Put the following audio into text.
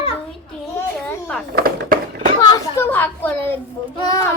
2, 3, 4, 5, পাঁচটা ভাগ করে রাখবো।